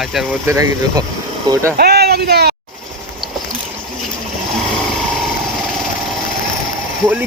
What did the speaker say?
খাঁচার মধ্যে নাকি ওটা। হোলি।